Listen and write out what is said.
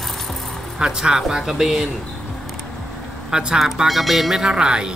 ผัดฉ่าปลากระเบน ผัดฉ่าปลากระเบนไม่เท่าไหร่